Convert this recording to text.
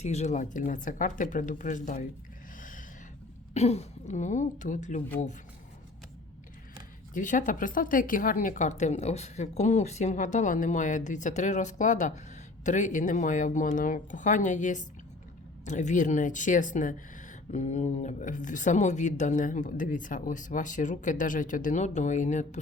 Всіх желательно. Це карти предупреждають. Ну, тут любов. Дівчата, представте, які гарні карти. Ось кому всім гадала, немає. Дивіться, три розклада, три і немає обману. Кохання є вірне, чесне, самовіддане. Дивіться, ось ваші руки держать один одного і не відпускають.